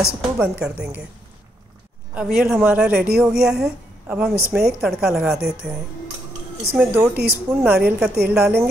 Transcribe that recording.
Gas को बंद कर देंगे। अवियल हमारा रेडी हो गया है। अब हम इसमें एक तड़का लगा देते हैं। इसमें 2 टीस्पून नारियल का तेल डालेंगे।